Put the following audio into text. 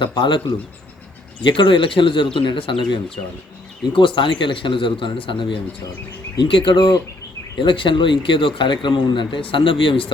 పాలకులు ఎక్కడో ఎలక్షన్లు జరుగుతున్నాయంటే సన్నబియ్యం ఇచ్చేవాళ్ళు, ఇంకో స్థానిక ఎలక్షన్లు జరుగుతున్నాయంటే సన్నబియ్యం ఇచ్చేవాళ్ళు, ఇంకెక్కడో ఎలక్షన్లో ఇంకేదో కార్యక్రమం ఉందంటే సన్నబియ్యం ఇస్తారు.